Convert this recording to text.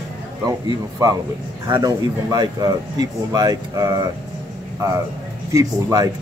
Don't even follow it. I don't even like people like